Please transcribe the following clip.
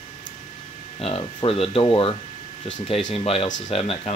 For the door, just in case anybody else is having that kind